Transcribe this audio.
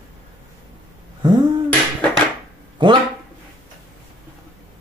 嗯，够了。